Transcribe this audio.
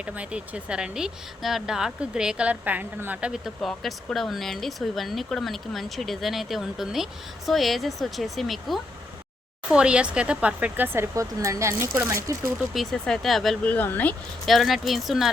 Item అయితే ఇచ్చేసారండి. Dark grey colour pant అనమాట. With pockets కూడా ఉన్నాయండి. సో ఇవన్నీ కూడా మనకి మంచి డిజైన్ అయితే ఉంటుంది. సో ఏజెస్ వచ్చేసి మీకు 4 ఇయర్స్కి అయితే పర్ఫెక్ట్గా సరిపోతుందండి. అన్నీ కూడా మనకి 2 2 పీసెస్ అయితే అవైలబుల్గా ఉన్నాయి. ఎవరైనా ట్విన్స్ ఉన్నారు.